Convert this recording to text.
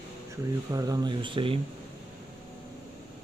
Şöyle yukarıdan da göstereyim.